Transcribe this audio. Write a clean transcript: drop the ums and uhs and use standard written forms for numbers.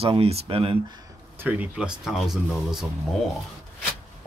Some of you spending 30 plus thousand dollars or more.